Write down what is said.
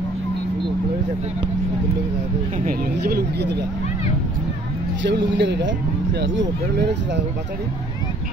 হিসেবে লুঙ্গি এটা, হিসেবে লুঙ্গি না এটা। বাচ্চাটি।